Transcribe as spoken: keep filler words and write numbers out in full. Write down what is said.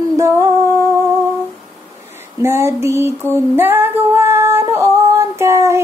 Mundo na di ko nagawa noon kahit.